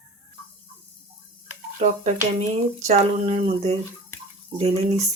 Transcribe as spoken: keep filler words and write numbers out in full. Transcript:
টকটাকে আমি চালুনের মধ্যে ঢেলে নিচ্ছি।